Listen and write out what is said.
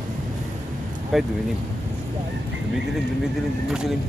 Ay, dumilim. Dumidilim, dumidilim, dumidilim.